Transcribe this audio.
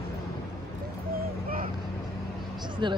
She's gonna